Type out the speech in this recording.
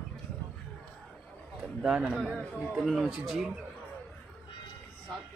Ganda na naman. Dito na naman si Jim.